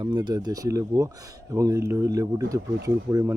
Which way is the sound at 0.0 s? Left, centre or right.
Right.